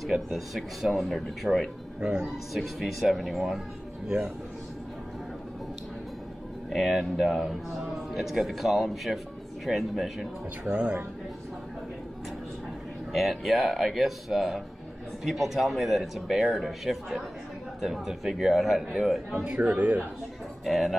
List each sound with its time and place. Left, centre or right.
0.1 s speech: centre
2.0 s speech: centre
2.2 s speech: centre
6.7 s speech: centre
10.7 s speech: centre
13.1 s speech: centre
19.4 s speech: right
20.6 s speech: centre